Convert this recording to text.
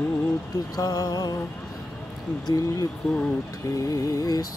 टूटता, दिल को ठेस।